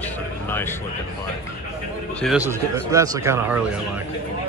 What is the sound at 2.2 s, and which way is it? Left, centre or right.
A man's voice, centre.